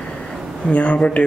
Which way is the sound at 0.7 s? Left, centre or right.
Left.